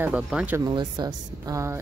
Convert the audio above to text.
I have a bunch of Melissa.